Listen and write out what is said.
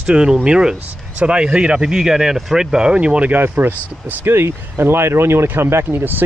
External mirrors. So they heat up. If you go down to Thredbo and you want to go for a ski, and later on you want to come back and you can see